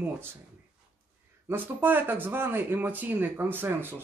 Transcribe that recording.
Емоціями. Наступає так званий емоційний консенсус.